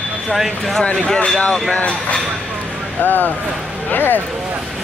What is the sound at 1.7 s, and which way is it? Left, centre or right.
Speech, left.